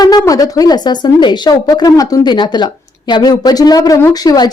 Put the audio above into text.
मदत होईल असा संदेश या उपक्रमातून देण्यात आला. यावेळी उपजिल्हा प्रमुख शिवाजी.